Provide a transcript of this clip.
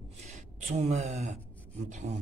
الثوم مطحون.